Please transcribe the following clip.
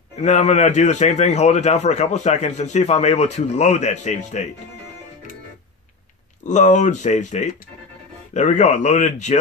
And then I'm going to do the same thing, hold it down for a couple seconds, and see if I'm able to load that save state. Load save state. There we go. It loaded